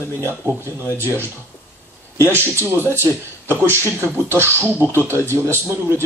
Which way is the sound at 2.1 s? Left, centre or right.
Right.